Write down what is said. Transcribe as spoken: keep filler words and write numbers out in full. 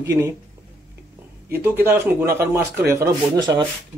Begini, itu kita harus menggunakan masker ya, karena baunya sangat.